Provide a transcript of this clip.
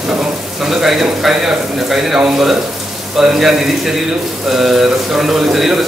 അപ്പം നമ്മൾ കഴിഞ്ഞ നവംബർ 15-ാം തീയതി ചെറിയൊരു റെസ്റ്റോറൻറ്റ് പോലെ ചെറിയൊരു.